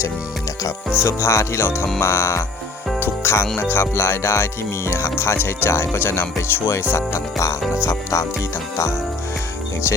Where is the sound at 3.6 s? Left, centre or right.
Left.